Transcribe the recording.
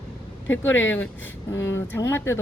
댓글에 장마 때도.